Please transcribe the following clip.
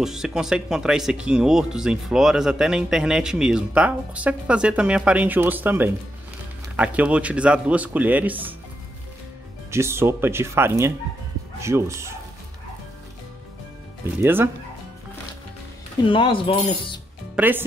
Você consegue encontrar isso aqui em hortos, em floras, até na internet mesmo, tá? Consegue fazer também a farinha de osso também. Aqui eu vou utilizar 2 colheres de sopa de farinha de osso. Beleza? E nós vamos precisar